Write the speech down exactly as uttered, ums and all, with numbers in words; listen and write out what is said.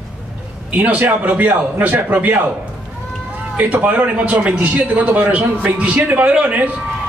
Y no se ha apropiado, no se ha expropiado. Estos padrones, ¿cuántos son? veintisiete, ¿cuántos padrones son? veintisiete padrones.